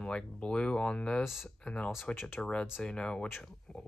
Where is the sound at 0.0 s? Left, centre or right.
Centre.